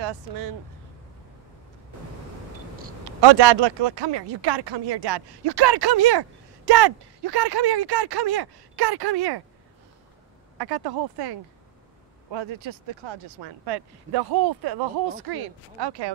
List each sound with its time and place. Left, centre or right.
3.2 s speech: right
10.6 s speech: right